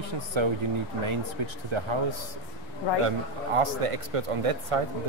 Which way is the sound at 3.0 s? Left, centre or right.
Right.